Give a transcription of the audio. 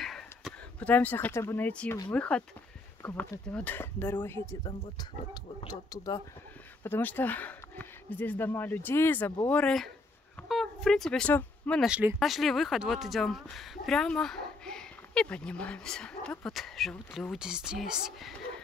Пытаемся хотя бы найти выход к вот этой вот дороге, где там вот туда. Потому что здесь дома людей, заборы. Ну, в принципе, все, мы нашли. Нашли выход, вот идем прямо и поднимаемся. Так вот живут люди здесь.